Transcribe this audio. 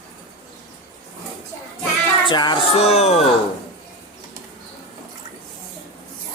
400.